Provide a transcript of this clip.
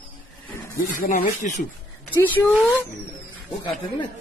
ये इसका नाम है चिशु। चिशु। वो खाते थे ना।